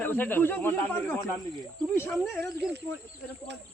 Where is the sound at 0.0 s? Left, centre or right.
Left.